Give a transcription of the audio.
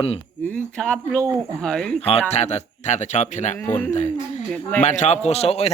ชอบลูกเฮ้ย อ๋อ ถ้าแต่ชอบชนะพลแต่ បានชอบโคโซโอ้ย